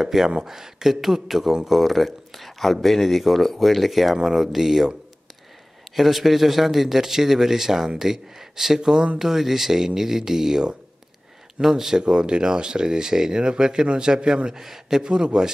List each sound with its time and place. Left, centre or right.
0.0 s a man's voice: centre
5.9 s a man's voice: centre
9.2 s a man's voice: centre
12.0 s speech: right